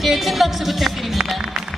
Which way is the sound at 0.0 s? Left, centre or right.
Centre.